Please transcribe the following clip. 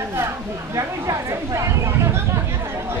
量一下，量一下。